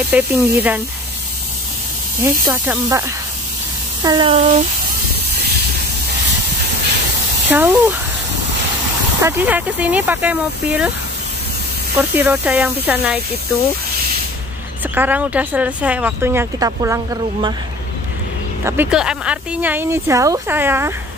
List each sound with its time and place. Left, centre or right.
0.1 s speech: centre
2.4 s speech: centre
7.4 s speech: centre
9.2 s speech: centre
12.0 s speech: centre
15.0 s speech: centre
18.6 s speech: centre